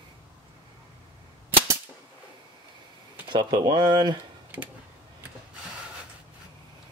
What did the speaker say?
So I'll put 1.